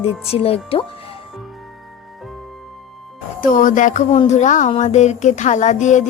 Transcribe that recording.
দিচ্ছিল একটু। তো দেখো বন্ধুরা, আমাদেরকে থালা দিয়ে।